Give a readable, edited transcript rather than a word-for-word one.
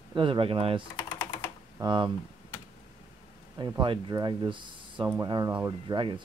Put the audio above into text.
It doesn't recognize. I can probably drag this somewhere. I don't know how to drag it.